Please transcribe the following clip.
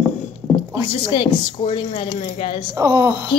He's just like squirting that in there, guys. Oh.